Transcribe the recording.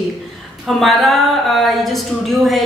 हमारा ये जो स्टूडियो है।